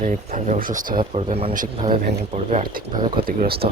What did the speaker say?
শারীরিকভাবে অসুস্থ হয়ে পড়বে, মানসিকভাবে ভেঙে পড়বে, আর্থিকভাবে ক্ষতিগ্রস্ত।